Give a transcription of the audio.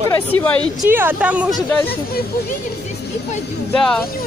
Красиво идти, а там мы уже дальше. Мы их увидим здесь и пойдем. Да.